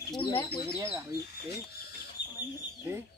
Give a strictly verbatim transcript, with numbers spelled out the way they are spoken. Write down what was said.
Y. E. T.